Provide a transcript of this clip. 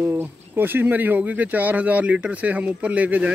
तो कोशिश मेरी होगी कि 4000 लीटर से हम ऊपर लेके जाएं।